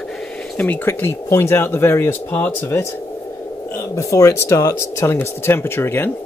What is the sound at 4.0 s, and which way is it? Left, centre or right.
Speech, left.